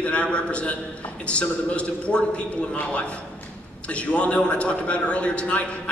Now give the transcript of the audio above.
That I represent and to some of the most important people in my life. As you all know, and I talked about it earlier tonight,